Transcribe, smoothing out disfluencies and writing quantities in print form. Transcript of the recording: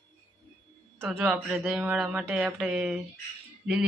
તો જો આપણે દહીંવડા માટે આપણે લીલી